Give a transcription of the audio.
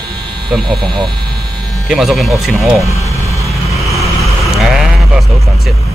Kan off ang aw. Keimah zawkin off chin ang aw. Bus lo tlan chiah.